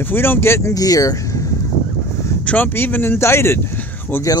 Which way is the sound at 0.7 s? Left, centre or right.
Left.